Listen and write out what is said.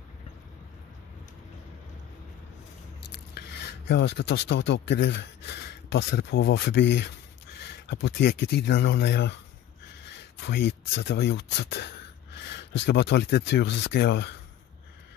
Jag ska ta start och det passade på att vara förbi apoteket innan då när jag får hit så att det var gjort. Så att jag ska bara ta lite tur så ska jag.